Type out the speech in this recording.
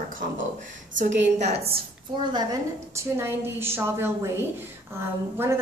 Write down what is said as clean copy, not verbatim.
Combo. So again, that's 411 290 Shawville Way. One of the